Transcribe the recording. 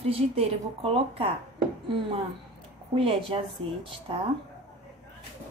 Frigideira, eu vou colocar uma colher de azeite, tá?